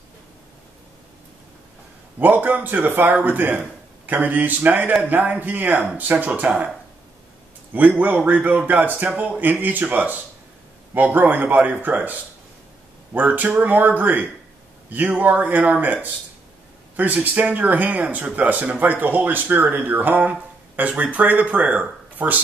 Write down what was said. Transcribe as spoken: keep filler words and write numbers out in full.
Welcome to The Fire Within, coming to you each night at nine P M Central Time. We will rebuild God's temple in each of us while growing the body of Christ. Where two or more agree, you are in our midst. Please extend your hands with us and invite the Holy Spirit into your home as we pray the prayer for